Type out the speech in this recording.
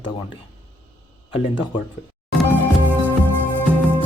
ತಗೊಂಡು ಅಲ್ಲಿಂದ ಹೊರಟ್ವಿ.